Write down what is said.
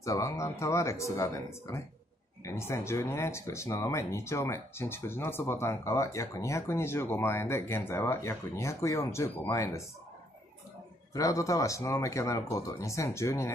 ザ・湾岸タワーレックスガーデンですかね。2012年築、東雲2丁目、新築時の坪単価は約225万円で、現在は約245万円です。プラウドタワー東雲キャナルコート、2012年。